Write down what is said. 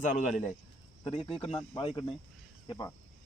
चालू झालेली आहे. तर एक इकडं बाळा, इकडं नाही, हे पहा.